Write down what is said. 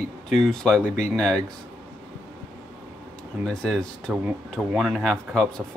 Two slightly beaten eggs, and this is to 1.5 cups of